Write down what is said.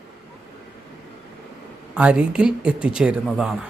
അരികിൽ എത്തിച്ചേരുന്നതാണ്.